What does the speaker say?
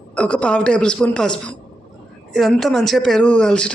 ఒక పావు table spoon పసుపు. ఇదంతా మంచిగా పెరుగు కలిసి.